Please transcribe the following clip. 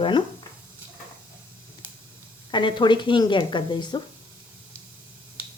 દેવાનું અને થોડીક હિંગ એડ કરી દઈશું.